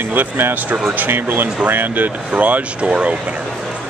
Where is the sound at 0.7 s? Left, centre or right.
Right.